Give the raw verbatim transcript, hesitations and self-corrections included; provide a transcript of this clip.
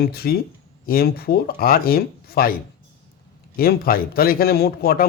Three, M four আর M five, M five. তাহলে এখানে মোট কটা?